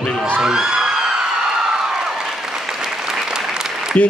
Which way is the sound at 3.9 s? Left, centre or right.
Left.